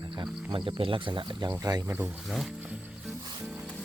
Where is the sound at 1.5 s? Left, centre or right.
Right.